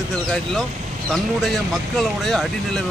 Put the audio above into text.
இருக்கிறத காட்டிலும் தன்னுடைய மக்களுடைய அடிநிலை.